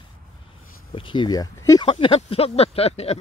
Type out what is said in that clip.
Hogy hívják? Jaj, nem tudok betenni.